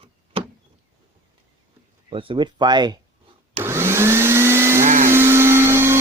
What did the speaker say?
เปิดสวิตช์ไฟ ง่าย